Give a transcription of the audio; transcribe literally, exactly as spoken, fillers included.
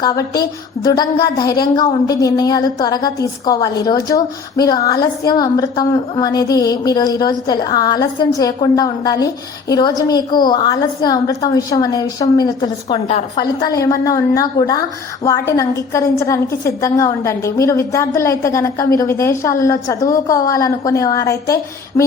కాబట్టి దృఢంగా, ధైర్యంగా ఉండి నిర్ణయాలు త్వరగా తీసుకోవాలి. ఈరోజు మీరు ఆలస్యం అమృతం అనేది మీరు ఈరోజు తె- ఆలస్యం చేయకుండా ఉండాలి. ఈరోజు మీకు ఆలస్యం అమృతం విషయం అనే విషయం మీరు తెలుసుకుంటారు. ఫలితాలు ఏమన్నా ఉన్నా కూడా వాటిని అంగీకరించడానికి సిద్ధంగా ఉండండి. మీరు విద్యార్థులు అయితే గనక, మీరు విదేశాలలో చదువుకోవాలనుకునే వారైతే మీ.